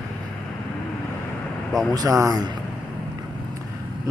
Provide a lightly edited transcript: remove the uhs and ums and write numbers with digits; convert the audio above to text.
Vamos a